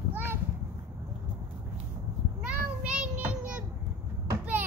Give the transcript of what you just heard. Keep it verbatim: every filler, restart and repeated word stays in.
No raining.